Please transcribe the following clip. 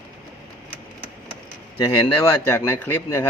จะเห็นได้ว่าจากในคลิปเนี่ย